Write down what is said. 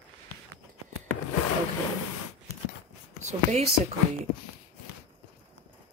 Okay. So basically,